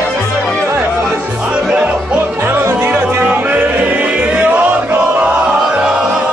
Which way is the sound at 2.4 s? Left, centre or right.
Right.